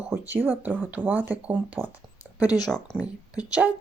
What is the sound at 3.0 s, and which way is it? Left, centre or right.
Speech, centre.